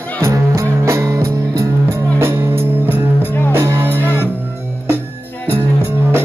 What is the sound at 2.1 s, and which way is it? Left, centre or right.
Music, right.